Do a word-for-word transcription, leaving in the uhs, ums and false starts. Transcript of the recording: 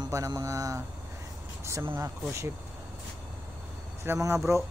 Ng mga sa mga cruise ship. Sila mga bro.